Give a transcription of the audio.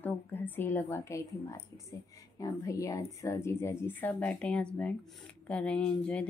तो घर से ही लगवा के आई थी मार्केट से। यहाँ भैया सब, जीजा जी सब बैठे हैं, हस्बैंड कर रहे हैं एंजॉय।